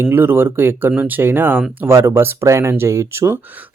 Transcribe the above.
బెంగళూరు వరకు ఎక్కడి నుంచి అయినా వారు బస్సు ప్రయాణం చేయొచ్చు.